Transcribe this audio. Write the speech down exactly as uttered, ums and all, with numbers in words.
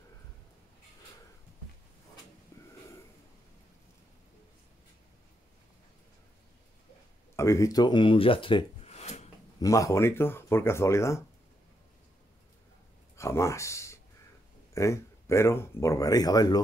¿Habéis visto un ullastre más bonito por casualidad? Jamás. ¿Eh? Pero volveréis a verlo.